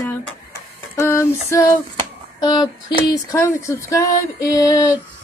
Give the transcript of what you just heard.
Now. Please comment, subscribe, and.